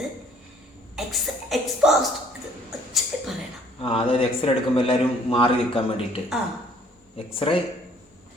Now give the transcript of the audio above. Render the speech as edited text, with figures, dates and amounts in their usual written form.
Exposed, അത് ഒച്ചത്തിൽ പറയണം. ആ, അതായത് എക്സ്റേ എടുക്കുമ്പോൾ എല്ലാവരും മാറി നിൽക്കാൻ വേണ്ടിയിട്ട്. ആ. എക്സ്റേ.